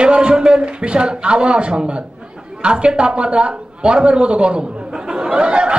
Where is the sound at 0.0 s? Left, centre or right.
Right.